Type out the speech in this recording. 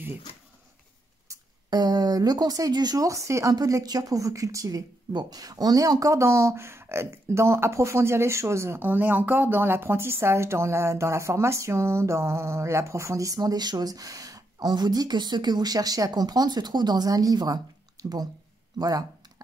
Le conseil du jour, c'est un peu de lecture pour vous cultiver. Bon, on est encore dans approfondir les choses. On est encore dans l'apprentissage, dans la formation, dans l'approfondissement des choses. On vous dit que ce que vous cherchez à comprendre se trouve dans un livre. Bon, voilà.